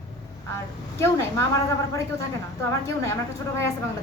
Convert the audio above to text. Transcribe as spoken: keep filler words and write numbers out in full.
আর কেউ নাই, মা মারা যাবার পরে কেউ থাকে না, তো আমার কেউ নাই। আমার একটা ছোটো ভাই আছে বাংলাদেশে।